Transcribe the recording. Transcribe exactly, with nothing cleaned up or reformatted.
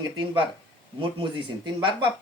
তিনবার মুঠ মুজিছেন, তিনবার বা।